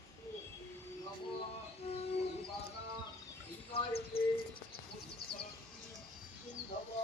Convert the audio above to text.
নম।